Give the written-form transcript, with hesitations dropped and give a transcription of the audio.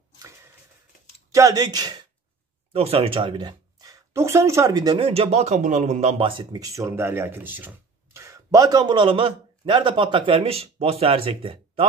Geldik 93 Harbi'ne. 93 Harbi'nden önce Balkan Bunalımı'ndan bahsetmek istiyorum değerli arkadaşlarım. Balkan Bunalımı nerede patlak vermiş? Bosna Hersek'te. Daha